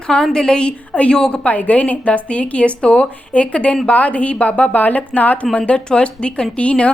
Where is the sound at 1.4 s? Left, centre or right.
Left.